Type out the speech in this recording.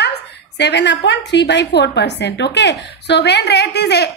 7 upon 3 by 4%. Okay, so when rate is